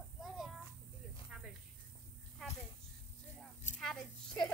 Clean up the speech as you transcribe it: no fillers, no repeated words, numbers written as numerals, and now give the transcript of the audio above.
Lettuce. I think it's cabbage. Cabbage. Cabbage.